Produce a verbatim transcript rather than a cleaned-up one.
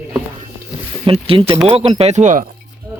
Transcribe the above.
มันกินจะโบกกันไปทั่ว